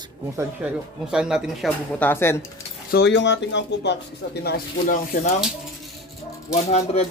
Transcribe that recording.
Kung saan natin siya bubutasin. So yung ating Anko box is tinaas ko lang siya ng 100.